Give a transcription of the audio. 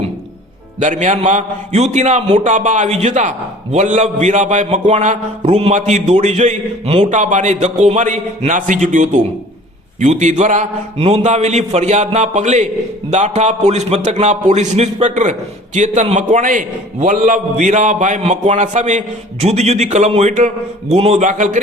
દરમિયાનમાં યુવતીના મોટાબા આવી જતા વલ્લભ વીરાભાઈ મકવાણા રૂમમાંથી દોડી જઈ મોટાબાને ધક્કો મારી નાસી છૂટ્યું હતું. યુવતી દ્વારા નોંધાવેલી ફરિયાદના પગલે દાઠા પોલીસ મથકના પોલીસ ઇન્સ્પેક્ટર ચેતન મકવાણાએ વલ્લભ વીરાભાઈ મકવાણા સામે જુદી જુદી કલમો હેઠળ ગુનો દાખલ કરી.